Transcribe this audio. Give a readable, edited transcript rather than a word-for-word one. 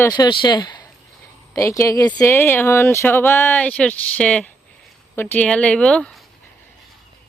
সর্ষে পেকে গেছে, এখন সবাই সর্ষে উঠি হেলাইব।